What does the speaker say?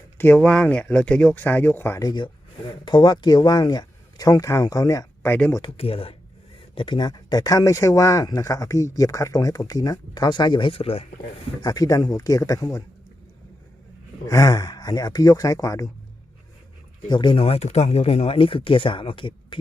เกียร์ว่างเนี่ยเราจะโยกซ้ายโยกขวาได้เยอะ เพราะว่าเกียร์ว่างเนี่ยช่องทางของเขาเนี่ยไปได้หมดทุกเกียร์เลย แต่พี่นะ แต่ถ้าไม่ใช่ว่างนะครับเอาพี่เหยียบคลัตช์ลงให้ผมทีนะเท้าซ้ายเหยียบให้สุดเลย อ่ะพี่ดันหัวเกียร์ขึ้นไปข้างบน อันนี้อ่ะพี่ยกซ้ายขวาดู ยกได้น้อยถูกต้องยกได้น้อยอันนี้คือเกียร์3โอเคพี่